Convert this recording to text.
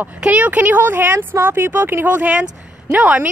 Can you hold hands, small people? Can you hold hands? No, I mean.